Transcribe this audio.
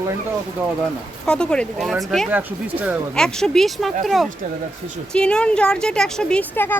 Online তো অত দেওয়া যায় না। কত করে দিবেন আজকে? অনলাইন থাকবে 120 টাকা করে। 120 মাত্র। 120 টাকা, দেখ শিশু। চিনন জর্জেট 120 টাকা।